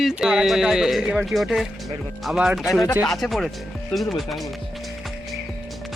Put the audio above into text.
এবার কি ওঠে? আবার ছুঁড়েছে। কাছে পড়েছে। তুই তো বলছিস, আমি বলছি।